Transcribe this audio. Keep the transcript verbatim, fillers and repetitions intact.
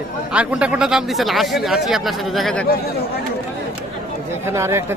আর কোনটা কোনটা দাম দিচ্ছেন? আসি আছি আপনার সাথে, দেখা যাক। এই যে এখানে আরো একটা।